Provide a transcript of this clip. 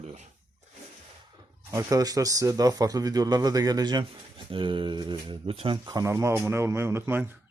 Arkadaşlar, size daha farklı videolarla da geleceğim. Lütfen kanalıma abone olmayı unutmayın.